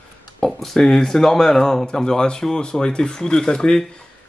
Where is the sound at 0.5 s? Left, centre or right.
Centre.